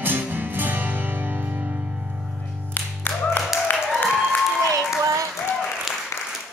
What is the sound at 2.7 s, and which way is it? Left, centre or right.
Music, left.